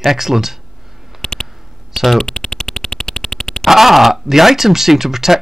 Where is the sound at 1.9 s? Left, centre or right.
Centre.